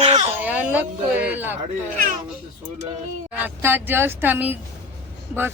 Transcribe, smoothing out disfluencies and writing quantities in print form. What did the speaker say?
भयानक वेळ लागतोय. आता जस्ट आम्ही बस.